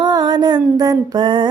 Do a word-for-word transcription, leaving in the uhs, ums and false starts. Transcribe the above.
Anandan.